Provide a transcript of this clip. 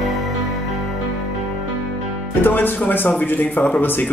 Então, antes de começar o vídeo, eu tenho que falar pra você que